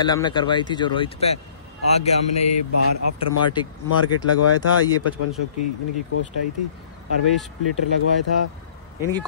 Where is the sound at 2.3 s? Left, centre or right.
Left.